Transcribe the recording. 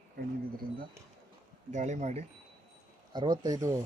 ಕಂಡುಬಂದಿದ್ದರಿಂದ ದಾಳಿ ಮಾಡಿ 65.